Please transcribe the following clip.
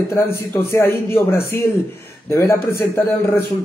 De tránsito, sea India o Brasil, deberá presentar el resultado.